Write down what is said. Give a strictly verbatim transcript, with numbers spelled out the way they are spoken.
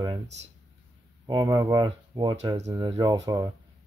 Warmer waters in the Gulf.